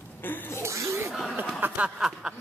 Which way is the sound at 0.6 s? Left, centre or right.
Right.